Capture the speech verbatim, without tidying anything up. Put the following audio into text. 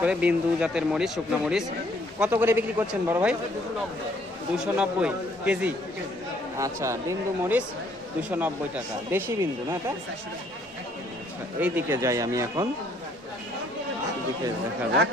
করে বিন্দু জাতের মরিচ, শুকনা মরিচ কত করে বিক্রি করছেন বড় ভাই? দুশো নব্বই কেজি। আচ্ছা, বিন্দু মরিচ দুশো নব্বই টাকা, দেশি বিন্দু না এটা? আচ্ছা, এইদিকে যাই আমি এখন, এদিকে দেখা যাক।